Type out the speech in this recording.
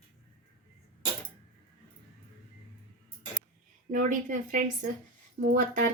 ನೋಡಿ ಫ್ರೆಂಡ್ಸ್, 36.